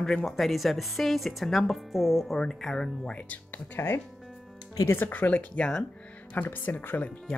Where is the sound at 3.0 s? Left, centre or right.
Left.